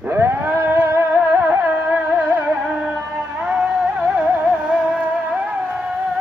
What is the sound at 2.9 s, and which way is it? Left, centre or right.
Music, centre.